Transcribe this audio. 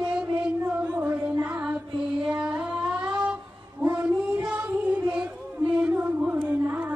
मैनू मुड़ना पिया, ओ नी राही वे मैनू मुड़ना।